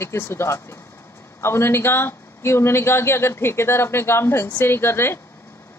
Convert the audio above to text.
के सुधार थे। अब उन्होंने कहा कि अगर ठेकेदार अपने काम ढंग से नहीं कर रहे।